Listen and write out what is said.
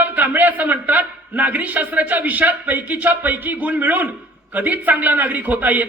कांबळे असं म्हणतात, नागरिकशास्त्राच्या विषयात पैकीच्या पैकी गुण मिळून कधीच चांगला नागरिक होता येत.